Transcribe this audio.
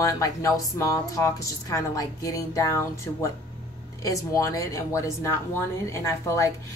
Like no small talk. It's just kind of like getting down to what is wanted and what is not wanted. And I feel like